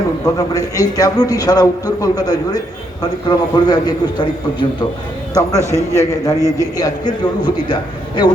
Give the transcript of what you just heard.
উদ্বোধন করে এই ট্যাবলোটি সারা উত্তর কলকাতা জুড়ে পরিক্রমা করবে আজ 21 তারিখ পর্যন্ত। তো আমরা সেই জায়গায় দাঁড়িয়ে যে আজকের যে অনুভূতিটা, এই।